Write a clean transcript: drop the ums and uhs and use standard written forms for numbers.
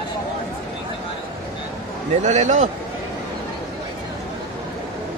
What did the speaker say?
ले लो ले लो।